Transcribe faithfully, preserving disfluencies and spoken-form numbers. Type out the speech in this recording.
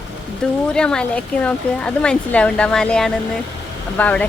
ദൂരെ മലയൊക്കെ നോക്ക്, അത് മനസ്സിലാവുണ്ടോ മലയാണെന്ന്? അപ്പൊ അവിടെ.